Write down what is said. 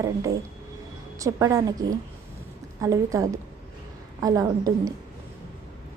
అంటే చెప్పడానికి అలవి కాదు, అలా ఉంటుంది.